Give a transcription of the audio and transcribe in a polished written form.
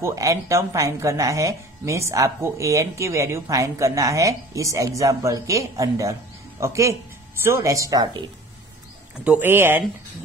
N term find करना है, means आपको ए एन की वैल्यू फाइंड करना है इस एग्जाम्पल के अंदर। Okay, so let's start it. तो a n।